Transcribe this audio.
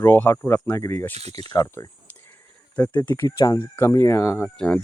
Roha to Ratnagiri अशी ticket काढतो आहे. तर ते तिकीट चान्स कमी.